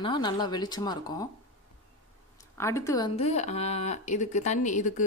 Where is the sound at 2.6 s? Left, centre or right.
Centre.